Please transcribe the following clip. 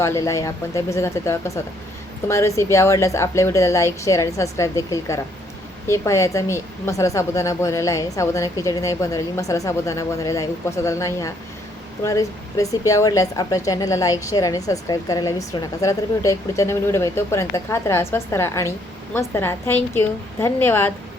आलेला आहे. आपण त्या भिजत घातलं तेव्हा कसा होता. तुम्हाला रेसिपी आवडल्यास आपल्या व्हिडिओला लाईक, शेअर आणि सबस्क्राईब देखील करा. हे पाहायचा मी मसाला साबुदाणा बनवलेला आहे. साबुदाणा खिचडी नाही बनवलेली, मसाला साबुदाणा बनवलेला आहे. उपवासाला नाही हा. तुम्हाला रेसिपी आवडल्यास आपल्या चॅनलला लाईक, शेअर आणि सबस्क्राईब करायला विसरू नका. चला तर भेटू एक पुढच्या नवीन व्हिडिओमध्ये. तोपर्यंत खात राहा, स्वस्त राहा आणि मस्त राहा. Thank you, धन्यवाद.